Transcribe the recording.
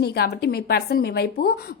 కాబట్టి మీ పర్సన్ మీ వైపు.